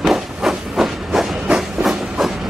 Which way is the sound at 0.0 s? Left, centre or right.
Centre.